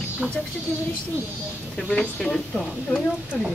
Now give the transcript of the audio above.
めちゃくちゃ手ぶれしてんだよね。手ぶれしてる。でもやってるよ。